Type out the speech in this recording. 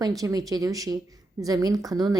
पंचमीच्या दिवशी जमीन खणू नये.